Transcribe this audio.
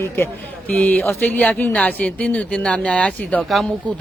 ကဲဒီဩစတြေးလျကရုဏာရှင်တင်းသူတင်းသားများရရှိသောကောင်းမှုကု